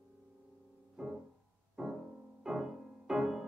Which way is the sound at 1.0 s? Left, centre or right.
Centre.